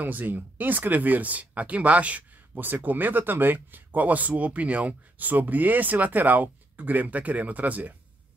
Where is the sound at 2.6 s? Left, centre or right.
Right.